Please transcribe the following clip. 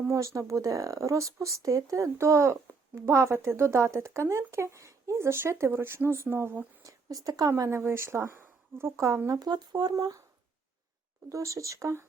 Можна буде розпустити, додати тканинки і зашити вручну знову. Ось така в мене вийшла рукавна платформа, подушечка.